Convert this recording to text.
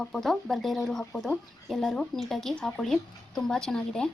ಹಾಕ್ಬೋದು, ಬರದೇ ಇರೋರು ಹಾಕ್ಬೋದು. ಎಲ್ಲರೂ ನೀಟಾಗಿ ಹಾಕೊಳ್ಳಿ, ತುಂಬ ಚೆನ್ನಾಗಿದೆ.